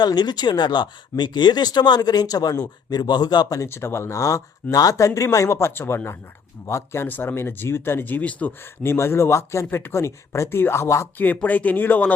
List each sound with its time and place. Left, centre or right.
0.0 s speech: left
3.7 s speech: left
7.1 s speech: left
8.8 s speech: left
9.6 s speech: left
11.4 s speech: left